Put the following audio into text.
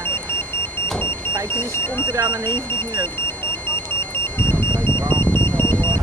Spijkenisse komt eraan en Heenvliet nu ook.